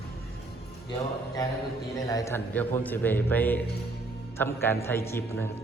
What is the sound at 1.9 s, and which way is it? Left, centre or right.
A man's voice, centre.